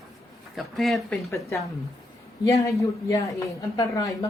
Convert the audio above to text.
กับแพทย์เป็นประจำ อย่าหยุดยาเองอันตราย